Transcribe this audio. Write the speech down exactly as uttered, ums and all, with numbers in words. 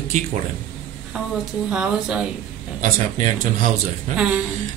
কি করেন? House house wife. আচ্ছা, আপনি একজন হাউস ওয়াইফ, না? হ্যাঁ।